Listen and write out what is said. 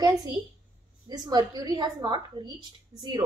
You can see this mercury has not reached 0.